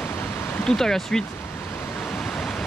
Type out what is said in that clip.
Tout à la suite.